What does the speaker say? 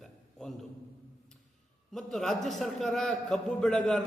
ಒಂದು. ಮತ್ತು ರಾಜ್ಯ ಸರ್ಕಾರ ಕಬ್ಬು ಬೆಳೆಗಾರರ.